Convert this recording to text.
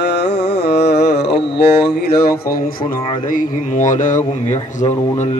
الله لا خوف عليهم ولا هم يحزنون.